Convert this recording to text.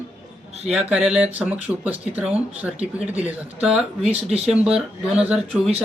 या कार्यालयात समक्ष उपस्थित राहून सर्टिफिकेट दिले जातात. आता 20 डिसेंबर 2024.